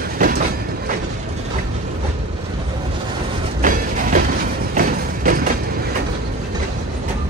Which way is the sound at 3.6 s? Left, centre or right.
Right.